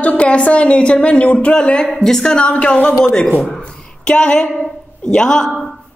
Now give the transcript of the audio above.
जो कैसा है नेचर में, न्यूट्रल है, जिसका नाम क्या होगा वो देखो क्या है। यहाँ।